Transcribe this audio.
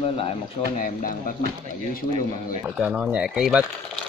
Với lại một số anh em đang vớt mắc ở dưới suối luôn mọi người, để cho nó nhẹ ký bớt.